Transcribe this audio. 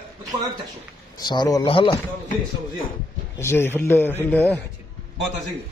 ادخل افتح شوف. صالو والله الله. صالو زين، صالو زين. جاي في باطا زين.